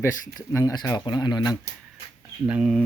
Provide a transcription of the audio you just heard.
Ng asawa ko ng ano ng.